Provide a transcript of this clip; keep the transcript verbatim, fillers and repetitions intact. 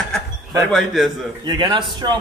Everybody there, sir. You get a strong.